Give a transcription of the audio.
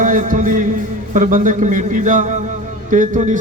ایتھوں دی پربندھک کمیٹی دا تے ایتھوں دی۔